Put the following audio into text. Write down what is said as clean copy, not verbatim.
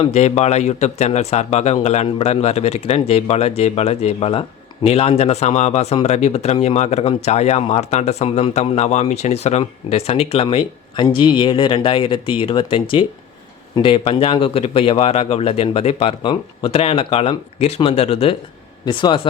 Jaibala YouTube channel சார்பாக உங்கள் அன்புடன் வரவேற்கிறேன். ஜெய்பாலா ஜெய்பாலா ஜெய்பாலா. நீலாஞ்சன சமாபாசம் ரவிபுத்திரம் யமாகிரகம் சாயா மார்த்தாண்ட சமுதம் தம் நவாமி சனீஸ்வரம். இன்றைய சனிக்கிழமை 5/7/2025. இன்றைய பஞ்சாங்க குறிப்பு எவ்வாறாக உள்ளது என்பதை பார்ப்போம். உத்தராயண காலம், கிரீஷ்மந்த ருது, விஸ்வாச.